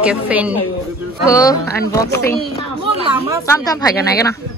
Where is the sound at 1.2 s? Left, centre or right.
Centre.